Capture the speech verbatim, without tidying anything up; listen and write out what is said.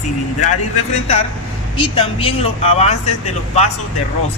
Cilindrar y refrentar, y también los avances de los vasos de rosca.